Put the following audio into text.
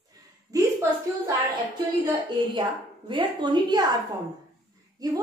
These pustules are actually the area where conidia are formed. ये वो